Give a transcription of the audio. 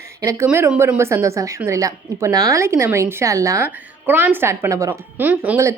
எனக்குமே ரொம்ப ரொம்ப சந்தோஷம் அல்ஹம்துலில்லாஹ். இப்போ நாளைக்கு நம்ம இன்ஷா அல்லாஹ் குர்ஆன் ஸ்டார்ட் பண்ண போகிறோம். உங்களுக்கு.